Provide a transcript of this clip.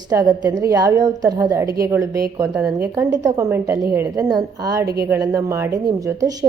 ಇಷ್ಟ ಆಗುತ್ತೆ ಅಂದರೆ ಯಾವ್ಯಾವ ತರಹದ ಅಡುಗೆಗಳು ಬೇಕು ಅಂತ ನನಗೆ ಖಂಡಿತ ಕಾಮೆಂಟಲ್ಲಿ ಹೇಳಿದರೆ ನಾನು ಆ ಅಡುಗೆಗಳನ್ನು ಮಾಡಿ ನಿಮ್ಮ ಜೊತೆ ಶೇರ್.